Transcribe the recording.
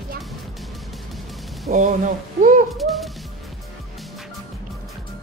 Yeah. Oh no. Woo!